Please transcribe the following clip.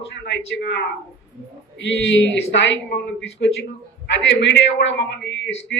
ఇచ్చిన ఈ స్థాయికి మమ్మల్ని తీసుకొచ్చిండు. అదే మీడియా కూడా మమ్మల్ని ఈ స్టేజ్.